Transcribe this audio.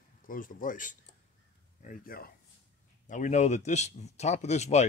Close the vise. There you go. Now we know that this top of this vise